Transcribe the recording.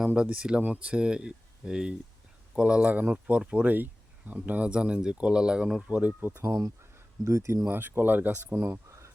আমরা দিছিলাম হচ্ছে এই কলা লাগানোর পর পরেই, আপনারা জানেন যে কলা লাগানোর পরে প্রথম 2-3 মাস কলার গাছ কোনো